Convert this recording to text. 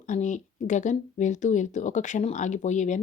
అని గగన్ వెళ్తూ వెళ్తూ ఒక క్షణం ఆగిపోయి.